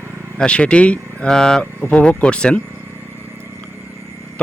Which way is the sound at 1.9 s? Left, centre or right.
Centre.